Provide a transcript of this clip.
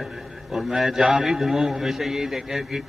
और मैं जहाँ भी घूमा हूँ हमेशा यही देखा है कि।